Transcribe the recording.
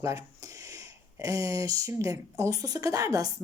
Şimdi Ağustos'a kadar da aslında.